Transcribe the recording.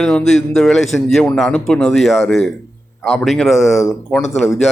வந்து இந்த வேலையை செஞ்சே உன்னை அனுப்புனது யார் அப்படிங்கிற கோணத்தில்.